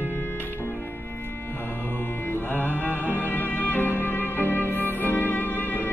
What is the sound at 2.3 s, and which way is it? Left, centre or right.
Music, left.